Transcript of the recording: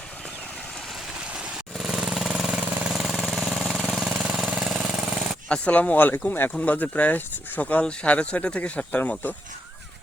আসসালামু আলাইকুম। এখন বাজে প্রায় সকাল 6:30 থেকে 7টার মতো।